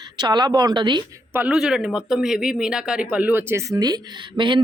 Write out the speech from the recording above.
చాలా బాగుంటుంది. పళ్ళు చూడండి, మొత్తం హెవీ మీనాకారి పళ్ళు వచ్చేసింది. మెహందీ.